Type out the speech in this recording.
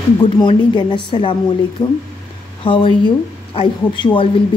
Good morning and assalamu alaikum. How are you? I hope you all will be